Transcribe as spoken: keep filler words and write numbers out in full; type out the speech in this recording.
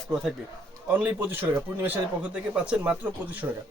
করা থাকবে। অনলি পঁচিশশো টাকা। পূর্ণিমা শাড়ির পক্ষ থেকে পাচ্ছেন মাত্র পঁচিশশো টাকা।